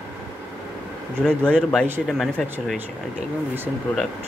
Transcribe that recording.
জুলাই 2022-এ এটা ম্যানুফ্যাকচার হয়েছে আর কি, একদম রিসেন্ট প্রোডাক্ট।